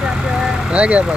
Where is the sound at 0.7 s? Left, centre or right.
Right.